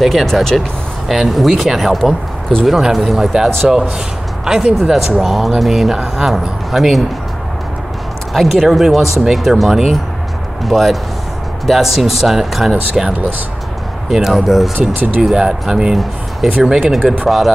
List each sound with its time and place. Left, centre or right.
0.0 s speech: centre
1.0 s a man's voice: centre
8.3 s a man's voice: centre